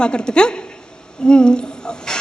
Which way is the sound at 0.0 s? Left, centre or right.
Left.